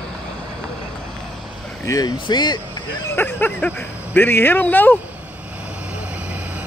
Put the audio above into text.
Yeah, you see it? Did he hit him though?